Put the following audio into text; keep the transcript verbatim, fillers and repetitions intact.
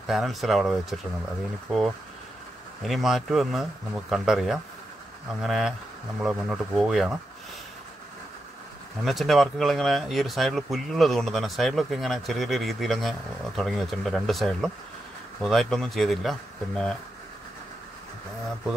പാനൽസിലാണ് അവിടെ വെച്ചിട്ടുള്ളത്. അത് ഇനിയിപ്പോൾ ഇനി മാറ്റുമെന്ന് നമുക്ക് കണ്ടറിയാം. അങ്ങനെ നമ്മൾ മുന്നോട്ട് പോവുകയാണ്. എൻ എച്ചിന്റെ വർക്കുകളിങ്ങനെ ഈ ഒരു സൈഡിൽ പുല്ലുള്ളത് കൊണ്ട് തന്നെ സൈഡിലൊക്കെ ഇങ്ങനെ ചെറിയ ചെറിയ രീതിയിലങ്ങ് തുടങ്ങി വെച്ചിട്ടുണ്ട്. രണ്ട് സൈഡിലും പുതുതായിട്ടൊന്നും ചെയ്തില്ല. പിന്നെ പുതു.